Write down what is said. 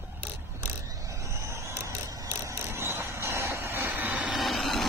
(no speech)